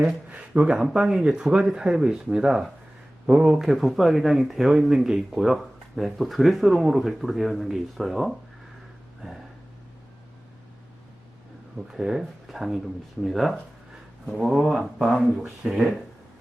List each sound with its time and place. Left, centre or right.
0.3 s speech: right
0.9 s speech: centre
11.9 s speech: centre
15.4 s speech: centre